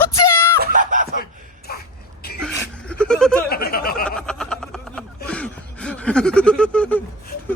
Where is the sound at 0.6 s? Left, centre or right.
Right.